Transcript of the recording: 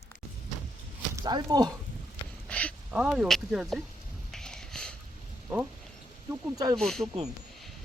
짧어. 아, 이거 어떻게 하지? 어? 조금 짧어, 조금.